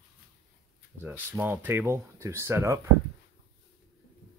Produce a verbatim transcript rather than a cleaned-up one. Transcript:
There's a small table to set up.